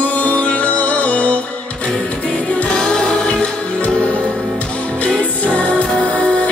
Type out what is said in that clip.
Baby, love, it's love.